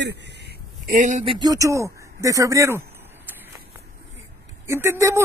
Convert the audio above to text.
El 28 de febrero. Entendemos.